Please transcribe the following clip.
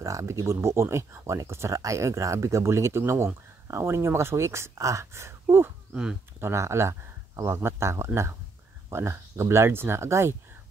Grabe kibunbuon eh. Wa na ko sara ay, grabe ka bulingit yung nawong. Awa ninyo makasuwiks. Ah. Ito na ala. Awag mata wa na. Wa na gablards na agay.